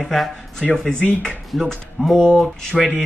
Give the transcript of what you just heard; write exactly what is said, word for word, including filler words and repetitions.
Fat, so your physique looks more shredded.